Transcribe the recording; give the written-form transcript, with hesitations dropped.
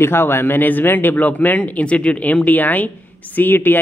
लिखा हुआ है management development institute MDI CETI।